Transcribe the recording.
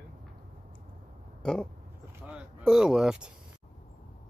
Oh, a little left.